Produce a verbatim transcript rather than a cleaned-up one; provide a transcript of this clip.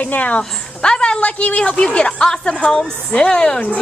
Now. Bye-bye, Lucky. We hope you get an awesome home soon.